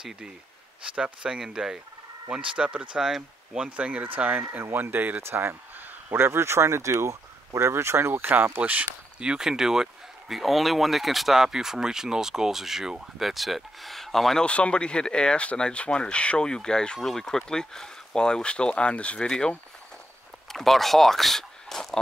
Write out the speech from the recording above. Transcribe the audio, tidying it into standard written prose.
STD, step, thing, and day. One step at a time, one thing at a time, and one day at a time. Whatever you're trying to do, whatever you're trying to accomplish, you can do it. The only one that can stop you from reaching those goals is you. That's it. I know somebody had asked, and I just wanted to show you guys really quickly while I was still on this video, about hawks.